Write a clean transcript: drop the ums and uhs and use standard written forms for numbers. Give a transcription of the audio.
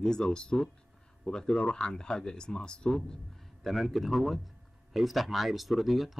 الأجهزة والصوت، وبعد كده أروح عند حاجة اسمها الصوت. تمام كده اهوت، هيفتح معايا بالصورة ديت.